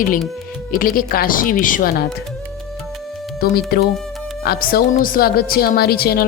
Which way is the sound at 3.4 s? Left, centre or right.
Left.